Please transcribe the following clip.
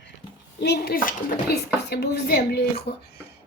Він трішки потріскався, бо в землю його.